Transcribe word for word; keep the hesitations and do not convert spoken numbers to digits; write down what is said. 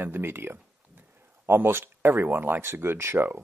And the media. Almost everyone likes a good show.